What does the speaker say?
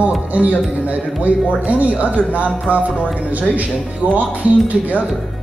Of any other United Way or any other nonprofit organization. You all came together.